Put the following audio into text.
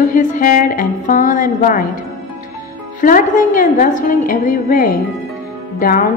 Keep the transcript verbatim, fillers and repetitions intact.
His head and far and wide, fluttering and rustling every way. Down.